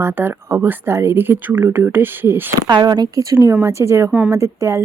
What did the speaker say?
মাথার অবস্থা, আর এদিকে চুল উঠে উঠে শেষ। আর অনেক কিছু নিয়ম আছে, যেরকম আমাদের তেল।